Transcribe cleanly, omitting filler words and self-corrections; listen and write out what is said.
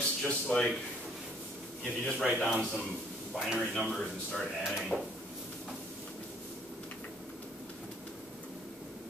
Just like if you just write down some binary numbers and start adding.